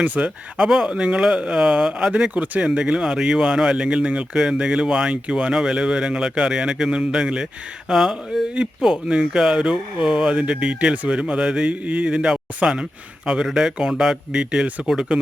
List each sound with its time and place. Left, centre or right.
0.0 s speech: right
0.5 s speech: centre
2.3 s speech: right